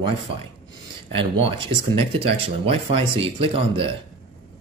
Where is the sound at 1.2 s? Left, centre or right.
Right.